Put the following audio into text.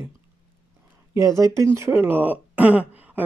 Yeah, they've been through a lot. I